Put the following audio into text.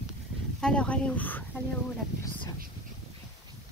Alors, elle est où? Elle est où la puce?